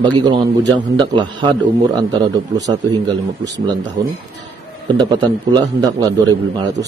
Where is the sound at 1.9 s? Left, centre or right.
Centre.